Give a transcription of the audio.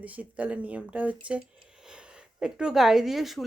শীতকালের নিয়মটা হচ্ছে একটু গায়ে দিয়ে।